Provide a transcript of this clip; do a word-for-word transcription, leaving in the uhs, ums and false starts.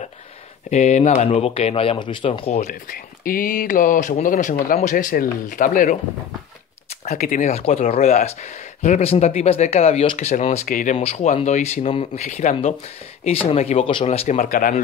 Eh, nada nuevo que no hayamos visto en juegos de Edge. Y lo segundo que nos encontramos es el tablero. Aquí tenéis las cuatro ruedas representativas de cada dios, que serán las que iremos jugando y si no girando, y si no me equivoco son las que marcarán.